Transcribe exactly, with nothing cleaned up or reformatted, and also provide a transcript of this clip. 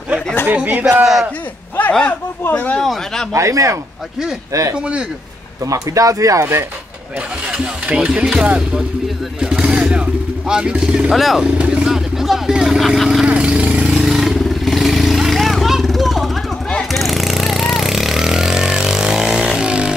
Bebida... Aqui? Vai, vai, vai, vai na mão. Aí mesmo. Aqui? É. E como liga? Tomar cuidado, viado. É. Tem que ligar. Pode vir ali, ó. Ah, mentira. Ô, Léo. Pesado, é pesado.